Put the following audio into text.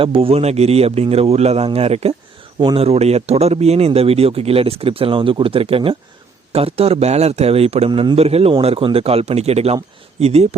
புவனகிரி அப்படிங்கிற ஊரில் தாங்க இருக்குது. ஓனருடைய தொடர்பு எண் இந்த வீடியோக்கு கீழே டிஸ்கிரிப்ஷனில் வந்து கொடுத்துருக்கேங்க. கர்த்தார் பேலர் தேவைப்படும் நண்பர்கள் ஓனருக்கு வந்து கால் பண்ணி கேட்டுக்கலாம். இதே.